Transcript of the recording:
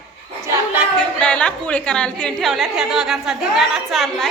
चार टाकते उकडायला, पोळी करायला तीन ठेवल्यात. ह्या दोघांचा धिंगाणा चाललाय.